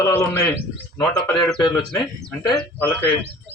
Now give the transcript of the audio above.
స్థలాలు ఉన్నాయి 117 పేర్లు వచ్చినాయి. అంటే వాళ్ళకి